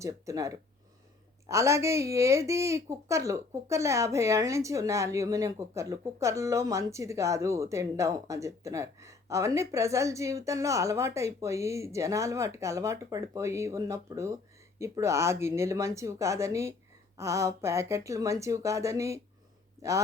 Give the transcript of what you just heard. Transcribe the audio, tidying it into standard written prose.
చెప్తున్నారు. అలాగే ఏది కుక్కర్లు 50 ఏళ్ళ నుంచి ఉన్న అల్యూమినియం కుక్కర్లో మంచిది కాదు తినడం అని చెప్తున్నారు. అవన్నీ ప్రజల జీవితంలో అలవాటైపోయి జనాలు వాటికి అలవాటు పడిపోయి ఉన్నప్పుడు ఇప్పుడు ఆ గిన్నెలు మంచివి కాదని, ఆ ప్యాకెట్లు మంచివి కాదని.